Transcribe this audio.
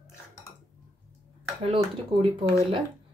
വെള്ളം ഒത്തിരി കൂടിപ്പോകല്ല.